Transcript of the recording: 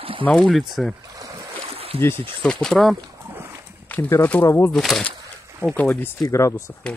На улице 10 часов утра. Температура воздуха около 10 градусов.